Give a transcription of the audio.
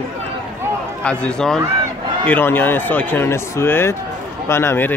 عزیزان ایرانیان ساکنان سوئد، من امیر.